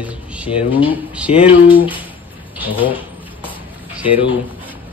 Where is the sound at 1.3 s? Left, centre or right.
Left.